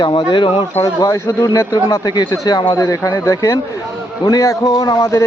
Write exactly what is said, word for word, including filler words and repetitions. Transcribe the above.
আমাদের ওমর ফারুক ভাই সুদূর নেত্রকোনা থেকে এসেছে আমাদের এখানে। দেখেন উনি এখন আমাদের।